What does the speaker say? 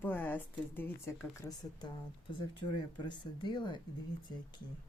Поестес, дивіться, яка красота. Позавчора я пересадила і дивіться, які.